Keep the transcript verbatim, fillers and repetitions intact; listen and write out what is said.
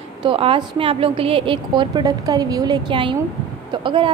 तो आज मैं आप लोगों के लिए एक और प्रोडक्ट का रिव्यू लेके आई हूँ। तो अगर आप।